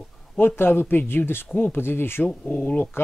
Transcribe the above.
Otávio pediu desculpas e deixou o local.